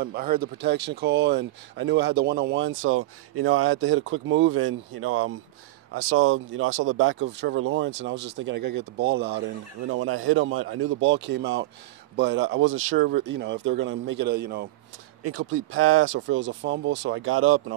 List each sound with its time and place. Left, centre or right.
0.0 s speech: right